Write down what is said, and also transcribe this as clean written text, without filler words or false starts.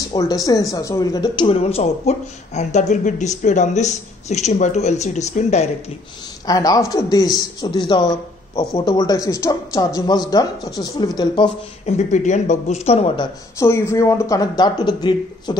Voltage sensor. So we'll get the 12 volts output, and that will be displayed on this 16 by 2 LCD screen directly. And after this, so this is the photovoltaic system charging was done successfully with the help of MPPT and BuckBoost converter. So if you want to connect that to the grid, so